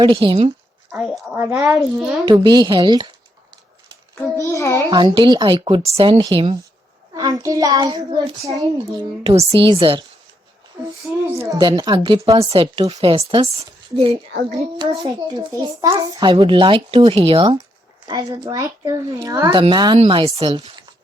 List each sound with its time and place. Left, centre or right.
0.0 s a child's voice: right
0.9 s a woman's voice: centre
1.4 s a child's voice: centre
1.8 s a child's voice: centre
2.2 s a child's voice: centre
4.1 s a sound: centre
4.9 s a child's voice: centre
11.3 s a child's voice: centre
15.0 s a child's voice: centre